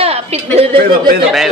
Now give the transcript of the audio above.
Pedo, pedo.